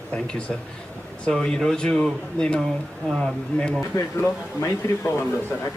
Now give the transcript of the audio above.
Thank you sir. So ఈరోజు మేము పేటలో మైత్రి భవన్లో సార్.